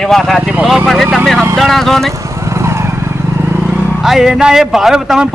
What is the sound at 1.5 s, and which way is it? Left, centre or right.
Speech, centre.